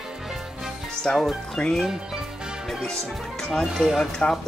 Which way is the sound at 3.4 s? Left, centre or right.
Centre.